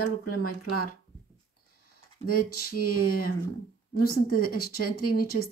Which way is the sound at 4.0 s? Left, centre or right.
Left.